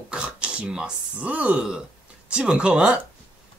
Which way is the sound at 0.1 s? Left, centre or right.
Centre.